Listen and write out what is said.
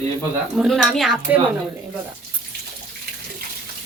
हे बघा. म्हणून आम्ही आप्पे बनवले बघा.